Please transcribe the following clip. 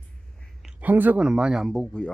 황석어는 많이 안 보고요.